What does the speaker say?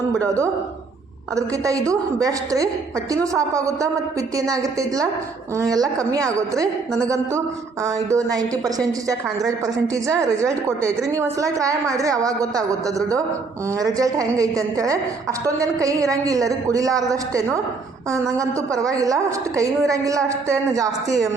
ಬಿಡೋದು. ಅದಕ್ಕಿಂತ ಇದು ಬೆಸ್ಟ್ ರೀ. ಹೊಟ್ಟೆನೂ ಸಾಫಾಗುತ್ತೆ ಮತ್ತು ಪಿತ್ತ ಏನಾಗಿರ್ತೈತಲ್ಲ ಎಲ್ಲ ಕಮ್ಮಿ ಆಗುತ್ತೆ ರೀ. ನನಗಂತೂ ಇದು 90% ಯಾಕೆ 100% ರಿಸಲ್ಟ್ ಕೊಟ್ಟೈತ್ರಿ. ನೀವು ಒಂದ್ಸಲ ಟ್ರೈ ಮಾಡಿರಿ, ಅವಾಗ ಗೊತ್ತಾಗುತ್ತೆ ಅದ್ರದ್ದು ರಿಸಲ್ಟ್ ಹೆಂಗೈತೆ ಅಂತೇಳಿ. ಅಷ್ಟೊಂದೇನು ಕಹಿ ಇರಂಗಿಲ್ಲ ರೀ ಕುಡಿಲಾರ್ದಷ್ಟೇನು. ನನಗಂತೂ ಪರವಾಗಿಲ್ಲ, ಅಷ್ಟು ಕಹಿನೂ ಇರಂಗಿಲ್ಲ, ಅಷ್ಟೇನು ಜಾಸ್ತಿ.